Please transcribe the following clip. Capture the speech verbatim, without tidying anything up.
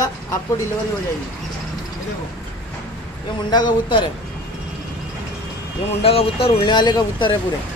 आपको डिलीवरी हो जाएगी। ये देखो, ये मुंडा कबूतर है, ये मुंडा कबूतर उड़ने वाले कबूतर है पूरे।